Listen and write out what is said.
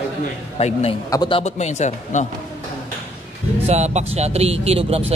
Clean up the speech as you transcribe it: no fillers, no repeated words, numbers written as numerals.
5.9. 5.9. Abot-abot mo yun, sir, no? Sa box niya, 3 kilograms.